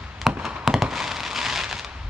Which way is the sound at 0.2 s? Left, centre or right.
Centre.